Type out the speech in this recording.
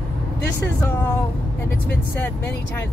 This is all, and it's been said many times.